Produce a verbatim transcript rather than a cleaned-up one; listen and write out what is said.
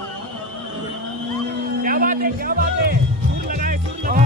क्या बात है, क्या बात है, सुर लगाए, सुर लगाए.